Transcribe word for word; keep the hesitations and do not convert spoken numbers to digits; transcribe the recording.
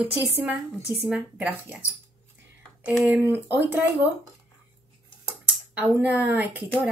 Muchísimas, muchísimas gracias. Eh, hoy traigo a una escritora.